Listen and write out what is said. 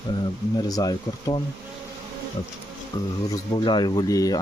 Нарізаю картон, розбавляю в олії.